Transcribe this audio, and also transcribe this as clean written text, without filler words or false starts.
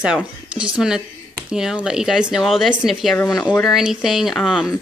So I just want to, you know, let you guys know all this. And if you ever want to order anything,